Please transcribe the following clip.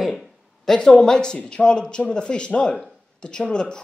That's not what makes you the child of the children of the flesh. No, the children of the